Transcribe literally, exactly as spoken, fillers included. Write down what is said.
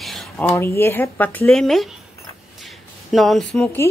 और ये है पतले में नॉन स्मोकी।